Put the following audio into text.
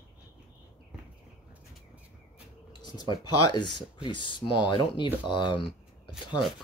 Since my pot is pretty small, I don't need a ton of